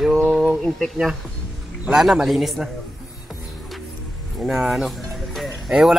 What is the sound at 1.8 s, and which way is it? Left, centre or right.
Speech, centre.